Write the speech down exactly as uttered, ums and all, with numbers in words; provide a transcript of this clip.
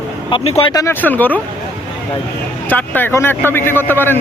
আপনি কয়টা নেচ্ছেন গরু? চারটা। এখন একটা বিক্রি করতে পারেন?